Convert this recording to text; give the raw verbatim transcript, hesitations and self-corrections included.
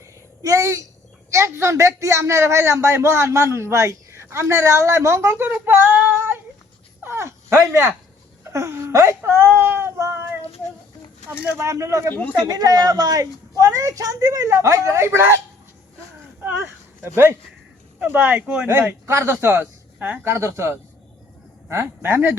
এই একজন ব্যক্তি আপনারে পাইলাম ভাই, মহান মানুষ ভাই, আপনারে আল্লাহ মঙ্গল করুক ভাই। আহ, হেই মিয়া, হেই। আহ, ভাই, আপনার আপনার ভাই আপনার লগে বুকটা মিলাইয়া ভাই অনেক শান্তি পাইলাম ভাই। হেই এই বড়া। আহ, ভাই। ভাই কোন ভাই? এই কার দর্শস? হ্যাঁ? কার দর্শস? হ্যাঁ? ভাই আপনি।